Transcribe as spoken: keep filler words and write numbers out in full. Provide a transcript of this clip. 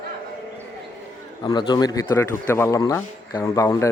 আমরা জমির ভিতরে ঢুকতে পারলাম না, কারণ বাউন্ডারি।